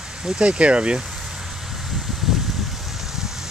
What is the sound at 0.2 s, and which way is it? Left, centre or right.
Speech, centre.